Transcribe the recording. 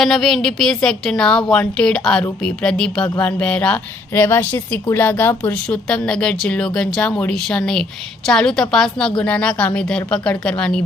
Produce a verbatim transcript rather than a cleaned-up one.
નવે NDPS એક્ટના wanted આરોપી પ્રદીપ ભગવાન બહેરા, રહેવાસી સિકુલા ગામ, પુરુષોત્તમનગર, જિલ્લો ગંજામ, ઓડિશાને ચાલુ તપાસના ગુનાના કામે ધરપકડ કરવાની.